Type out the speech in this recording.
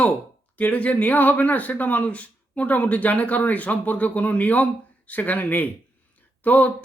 কেড়ে যে নেওয়া হবে না সেটা মানুষ মোটামুটি জানে, কারণ এই সম্পর্কে কোনো নিয়ম সেখানে নেই। তো।